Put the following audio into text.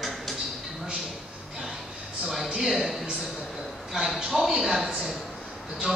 Directly to the commercial guy. So I did, and he said that the guy who told me about it said, but don't